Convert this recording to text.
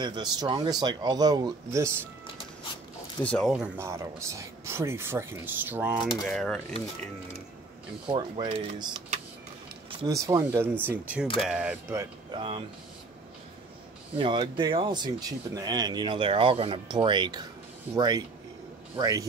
They're the strongest. Like, although this older model was like pretty freaking strong there in important ways. This one doesn't seem too bad, but you know, they all seem cheap in the end. You know, they're all gonna break right.